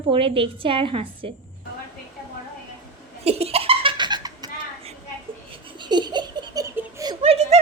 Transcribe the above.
পরে দেখছে আর হাসছে। বাবার পেটটা বড় হয়ে গেছে, ঠিক আছে। না, ঠিক আছে।